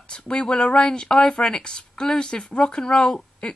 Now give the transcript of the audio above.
We will arrange either an exclusive rock and roll.